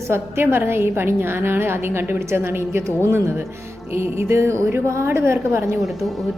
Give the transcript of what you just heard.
സത്യം പറഞ്ഞാൽ ഈ പണി ഞാനാണ് ആദ്യം കണ്ടുപിടിച്ചതെന്നാണ് എനിക്ക് തോന്നുന്നത്. ഇത് ഒരുപാട് പേർക്ക് പറഞ്ഞു കൊടുത്തു.